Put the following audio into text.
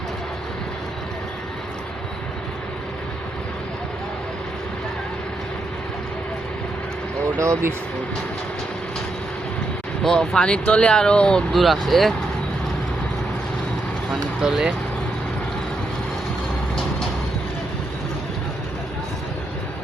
ওটাও 20 ফুট। ও পানির তলে আরো দূর আছে, পানির তলে।